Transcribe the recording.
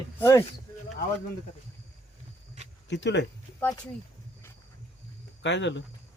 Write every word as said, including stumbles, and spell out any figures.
आवाज बंद कर. कितीला आहे? पाचवी. काय झालं?